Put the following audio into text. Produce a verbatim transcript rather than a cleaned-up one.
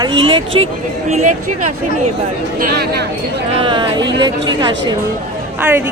আর electric electric আসেনি এবার। হ্যাঁ, ইলেকট্রিক আসেনি। আর এদিকে।